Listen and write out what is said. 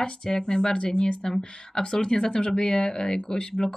Jak najbardziej nie jestem absolutnie za tym, żeby je jakoś blokować.